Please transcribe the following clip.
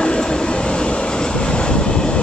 (no speech)